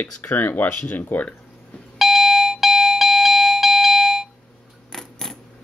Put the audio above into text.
Current Washington quarter.